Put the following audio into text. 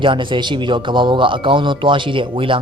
တာ20ရှိပြီးတော့ကမ္ဘာပေါ်ကအကောင်းဆုံးသွားရှိတဲ့ဝေလာ။